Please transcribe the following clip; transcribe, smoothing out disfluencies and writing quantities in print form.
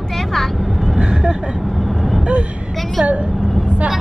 Teva.